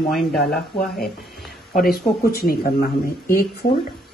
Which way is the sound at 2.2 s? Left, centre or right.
Left.